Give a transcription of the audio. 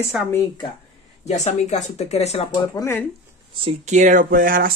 Esa mica. Ya esa mica, si usted quiere, se la puede poner. Si quiere, lo puede dejar así.